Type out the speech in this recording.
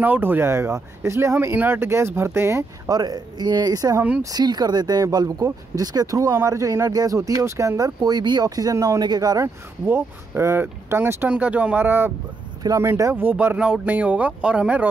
Out हो जाएगा। इसलिए हम इनर्ट गैस भरते हैं और इसे हम सील कर देते हैं बल्ब को, जिसके थ्रू हमारे जो इनर्ट गैस होती है उसके अंदर कोई भी ऑक्सीजन ना होने के कारण वो टंगस्टन का जो हमारा फिलामेंट है वो बर्न आउट नहीं होगा और हमें।